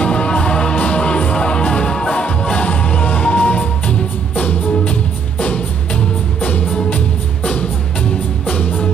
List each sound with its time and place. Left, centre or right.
0.0 s music: left